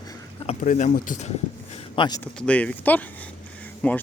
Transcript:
А прийдемо тут. Бачите, туди є Віктор. Можна.